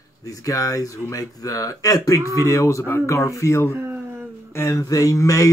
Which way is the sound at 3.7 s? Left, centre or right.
Right.